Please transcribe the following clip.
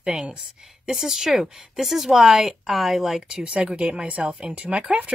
things. This is true. This is why I like to segregate myself into my craft